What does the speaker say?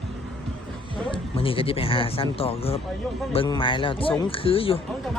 มื้อนี้ก็สิไปหาสั้นต่อครับ เบิ่งหมายแล้วสงคืออยู่